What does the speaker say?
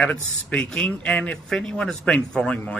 Abbott speaking, and if anyone has been following my